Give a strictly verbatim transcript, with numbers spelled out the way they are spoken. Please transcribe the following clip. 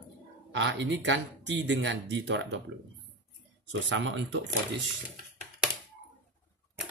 R ini ganti dengan D tolak dua puluh. So sama untuk for this.